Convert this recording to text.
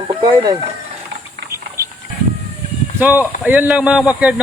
Pagkain ay. So, ayun lang mga backyard, no?